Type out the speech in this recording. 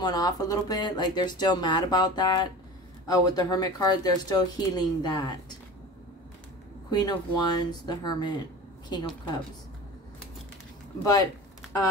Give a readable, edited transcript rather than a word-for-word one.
Off a little bit. Like, they're still mad about that. With the Hermit card, they're still healing that. Queen of Wands, the Hermit, King of Cups. But